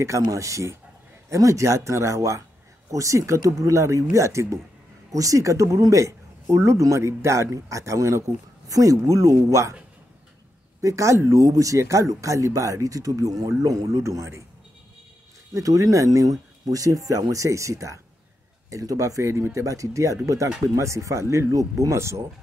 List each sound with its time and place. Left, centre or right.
0.0 s speech: right
10.8 s speech: right
15.5 s speech: right